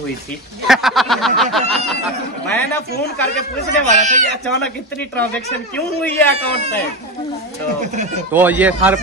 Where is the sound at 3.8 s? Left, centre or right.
Centre.